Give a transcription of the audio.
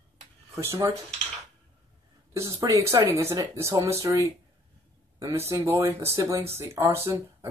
Question mark? This is pretty exciting, isn't it? This whole mystery, the missing boy, the siblings, the arson.